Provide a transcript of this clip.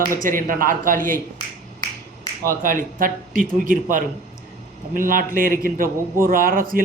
முதலமைச்சர் என்ற நாற்காலியை தட்டி தூக்கியிருப்பார். தமிழ்நாட்டில் இருக்கின்ற ஒவ்வொரு அரசியல்.